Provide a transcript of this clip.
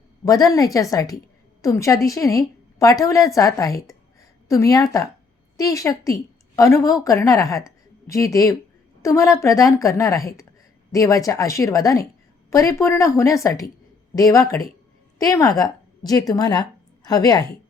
बदलण्याच्यासाठी तुमच्या दिशेने पाठवल्या जात आहेत. तुम्ही आता ती शक्ती अनुभव करणार आहात जी देव तुम्हाला प्रदान करणार आहेत. देवाच्या आशीर्वादाने परिपूर्ण होण्यासाठी देवाकडे ते मागा जे तुम्हाला हवे आहे.